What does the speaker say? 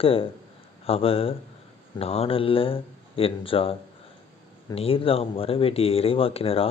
அவர், நானல்ல என்றார். நீர்தாம் வரவேண்டிய இறைவாக்கினரா?